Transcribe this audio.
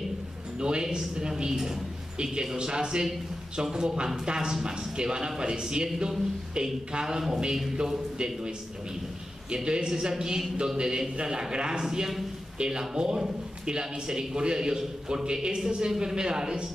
Nuestra vida y que nos hacen, son como fantasmas que van apareciendo en cada momento de nuestra vida. Y entonces es aquí donde entra la gracia, el amor y la misericordia de Dios, porque estas enfermedades.